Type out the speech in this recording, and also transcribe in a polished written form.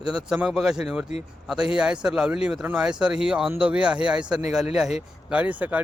त्याच्यानंतर चमक बघा शेडीवरती. आता ही आयसर लावलेली आहे मित्रांनो. IISER he on the way आहे, आयसर निघालेली आहे गाडी सकाळी.